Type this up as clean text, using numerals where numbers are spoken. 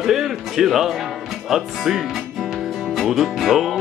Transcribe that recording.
Поверьте нам, отцы, будут.